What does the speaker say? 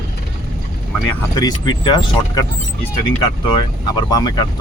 মানে হাতের স্পিডটা শর্টকাট স্টার্টিং কাটতে হয়, আবার বামে কাটতে।